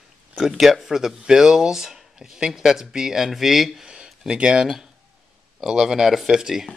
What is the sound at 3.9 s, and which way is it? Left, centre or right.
Speech, right.